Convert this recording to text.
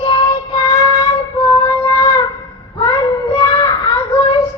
जयकार बोला, 15 अगस्त.